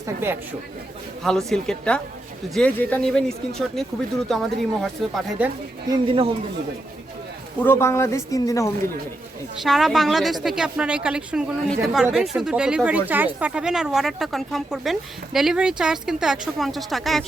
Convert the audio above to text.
থাকবে 100, ভালো সিল্কেরটা। তো যে যেটা নেবেন স্ক্রিনশট নিয়ে খুবই দ্রুত আমাদের ইমো হোয়াটসঅ্যাপে পাঠিয়ে দেন। 3 দিনে হোম ডেলিভারি, পুরো বাংলাদেশ 3 দিনে হোম ডেলিভারি। সারা বাংলাদেশ থেকে আপনারা এই কালেকশনগুলো নিতে পারবেন। শুধু ডেলিভারি চার্জ পাঠাবেন আর অর্ডারটা কনফার্ম করবেন। ডেলিভারি চার্জ কিন্তু 150 টাকা।